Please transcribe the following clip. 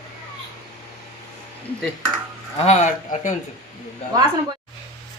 అంతే. ఆహా, అట్టే ఉంచు. వాసన.